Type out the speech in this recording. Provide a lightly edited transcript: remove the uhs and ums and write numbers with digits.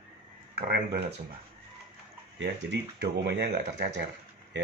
Keren banget sumpah. Ya, jadi dokumennya nggak tercecer. Ya.